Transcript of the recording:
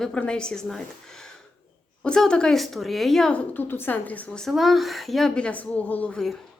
Ви про неї всі знаєте. Оце отака історія. Я тут у центрі свого села, я біля свого голови.